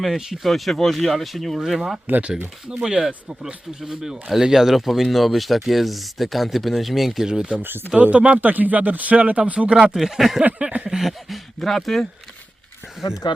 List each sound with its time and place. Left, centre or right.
0.0 s speech: centre
2.6 s speech: centre
7.3 s speech: centre
7.6 s speech: right
8.1 s speech: right
8.4 s speech: right; by 9.9 s centre
9.9 s speech: centre
10.6 s a sound: right
10.8 s speech: centre
13.0 s speech: centre